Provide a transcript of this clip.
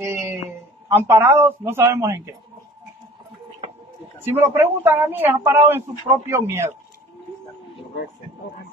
Amparados, no sabemos en qué. Si me lo preguntan a mí, es amparado en su propio miedo.